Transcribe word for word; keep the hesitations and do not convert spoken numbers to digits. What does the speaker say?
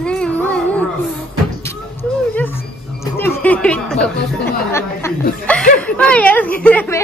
Just Oh, yes.